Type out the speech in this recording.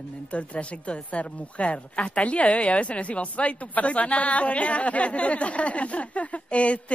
En todo el trayecto de ser mujer. Hasta el día de hoy a veces nos decimos, soy tu personaje. Soy tu personaje.